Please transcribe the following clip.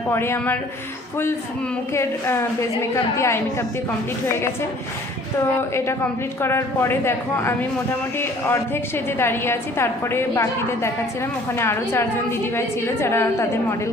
পরে আমার ফুল মুখের বেস মেকআপ দিয়ে, আই মেকআপ দিয়ে কমপ্লিট হয়ে গেছে। তো এটা কমপ্লিট করার পরে দেখো আমি মোটামুটি অর্ধেক সেজে দাঁড়িয়ে আছি। তারপরে বাকিদের দেখাচ্ছিলাম। ওখানে আরও চারজন দিদিভাই ছিল যারা তাদের মডেল।